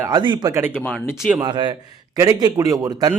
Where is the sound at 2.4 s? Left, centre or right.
Right.